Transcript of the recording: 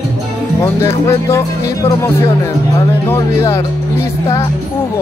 Con descuento y promociones, ¿vale? No olvidar, lista Hugo.